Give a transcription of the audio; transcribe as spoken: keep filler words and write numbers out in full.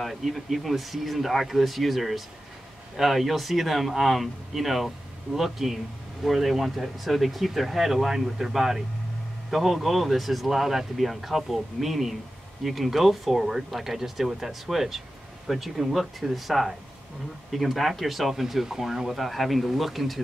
Uh, even, even with seasoned Oculus users, uh, you'll see them, um, you know, looking where they want to, so they keep their head aligned with their body. The whole goal of this is allow that to be uncoupled, meaning you can go forward, like I just did with that switch, but you can look to the side. Mm-hmm. You can back yourself into a corner without having to look into